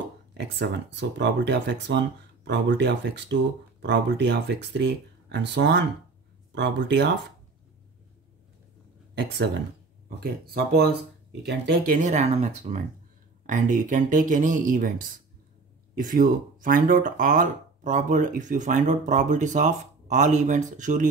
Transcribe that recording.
X7. So probability of x1, probability of x2, probability of x3, and so on, probability of x7. Okay, suppose you can take any random experiment and you can take any events. If you find out probabilities of all events, surely